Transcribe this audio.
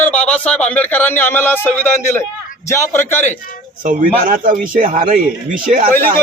बाबासाहेब आंबेडकरांनी आम्हाला संविधान दिलंय. ज्या प्रकारे संविधानाचा विषय हा नाहीये, विषय असा पहिली आहे.